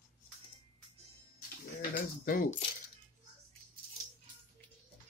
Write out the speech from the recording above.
Yeah, that's dope.